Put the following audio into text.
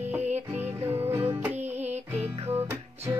दिलों की देखो जो।